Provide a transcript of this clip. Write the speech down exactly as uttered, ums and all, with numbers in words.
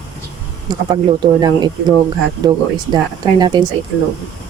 Nakapagluto ng itlog, hotdog o isda. Try natin sa itlog.